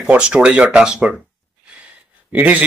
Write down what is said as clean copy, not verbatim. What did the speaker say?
For storage or transport. It is